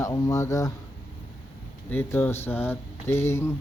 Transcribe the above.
Umaga dito sa ating.